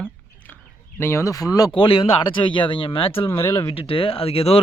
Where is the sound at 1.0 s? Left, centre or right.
Left.